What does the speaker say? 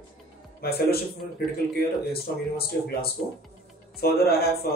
My fellowship in critical care is from University of Glasgow. Further, I have